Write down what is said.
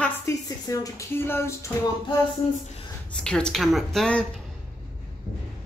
Capacity 1600 kilos, 21 persons. Security camera up there.